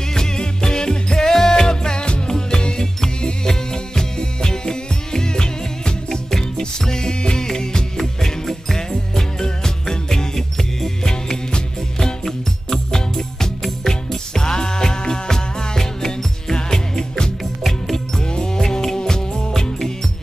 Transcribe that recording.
In heavenly peace, sleep in heavenly peace. Silent night, holy.